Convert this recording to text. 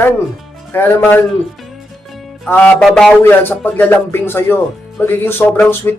Kaya naman, babawi yan sa paglalambing sa'yo. Magiging sobrang sweet.